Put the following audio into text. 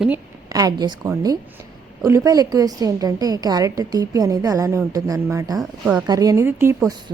Add చేసుకోండి. ఉల్లిపాయలు ఎక్కువ వేస్తే ఏంటంటే క్యారెట్ తీపి అనేది అలానే ఉంటుందన్నమాట. కర్రీ అనేది తీపి వస్తుంది.